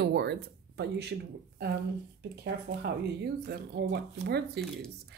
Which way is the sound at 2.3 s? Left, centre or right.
Right.